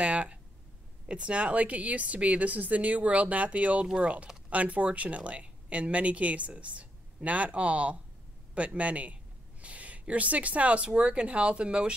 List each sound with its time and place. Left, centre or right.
0.0 s speech: right
3.8 s speech: right
4.5 s speech: right